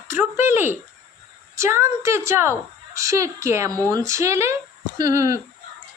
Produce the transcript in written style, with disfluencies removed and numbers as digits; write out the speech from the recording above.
পেলে জানতে চাও সে কেমন ছেলে? হুম।